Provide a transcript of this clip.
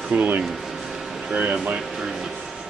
Cooling tray. I might turn the